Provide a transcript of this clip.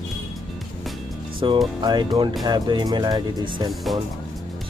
So I don't have the email ID this cell phone.